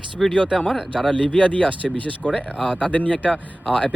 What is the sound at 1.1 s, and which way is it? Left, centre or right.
Speech, left.